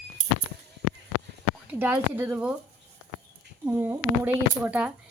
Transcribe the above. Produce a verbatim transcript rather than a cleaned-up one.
কটি ডাল ছেটে দেবো, মরে গেছে কটা।